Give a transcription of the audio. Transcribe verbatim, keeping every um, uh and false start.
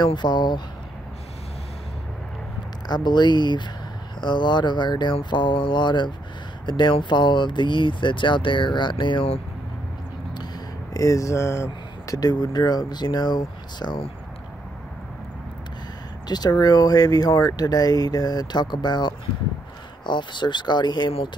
Downfall, I believe a lot of our downfall, a lot of the downfall of the youth that's out there right now is uh, to do with drugs, you know. So just a real heavy heart today to talk about Officer Scotty Hamilton.